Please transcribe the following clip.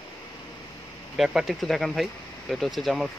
ব্যাকপার্টটা একটু দেখান ভাই। তো এটা হচ্ছে জামার।